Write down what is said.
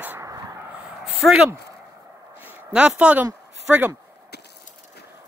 Frig 'em. Not fuck 'em. Frig 'em.